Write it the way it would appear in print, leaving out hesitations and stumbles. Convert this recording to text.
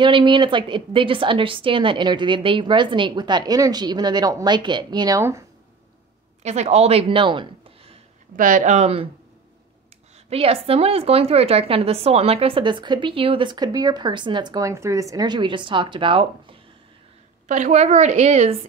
You know what I mean? It's like they just understand that energy. They resonate with that energy, even though they don't like it, you know? It's like all they've known. But yeah, someone is going through a dark night of the soul. And like I said, this could be you. This could be your person that's going through this energy we just talked about. But whoever it is,